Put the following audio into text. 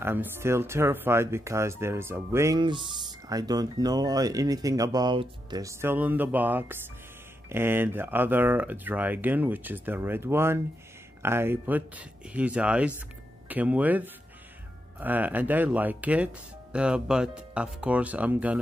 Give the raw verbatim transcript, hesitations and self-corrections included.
I'm still terrified because there is a wings I don't know anything about. They're still in the box. And the other dragon, which is the red one, I put his eyes came with, uh, and I like it, uh, but of course I'm gonna.